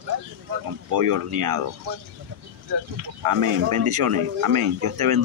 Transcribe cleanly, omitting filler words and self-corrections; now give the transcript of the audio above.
Con pollo horneado. Amén. Bendiciones. Amén. Dios te bendiga.